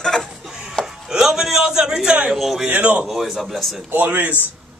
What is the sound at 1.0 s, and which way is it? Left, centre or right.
A man's voice, centre.